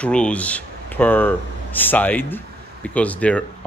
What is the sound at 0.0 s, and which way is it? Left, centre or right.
Speech, centre.